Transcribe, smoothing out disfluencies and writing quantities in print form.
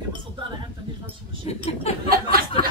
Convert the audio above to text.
ما صدقنا إمتى نخلص مشاكل.